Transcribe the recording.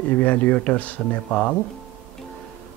Evaluators Nepal.